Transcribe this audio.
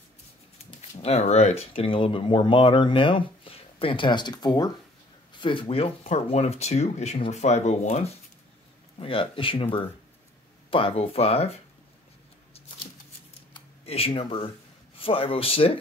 All right, getting a little bit more modern now. Fantastic Four, Fifth Wheel, part 1 of 2, issue number 501. We got issue number 505, issue number 506.